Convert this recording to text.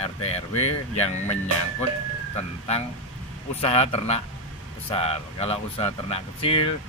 RT RW yang menyangkut tentang usaha ternak besar. Kalau usaha ternak kecil